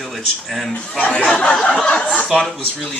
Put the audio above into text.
Village, and I thought it was really